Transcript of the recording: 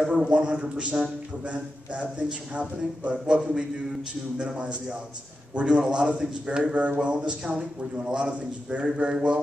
100% prevent bad things from happening, but what can we do to minimize the odds? We're doing a lot of things very, very well in this county. We're doing a lot of things very, very well.